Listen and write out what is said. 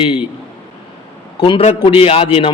Kundrakudi Adheenam.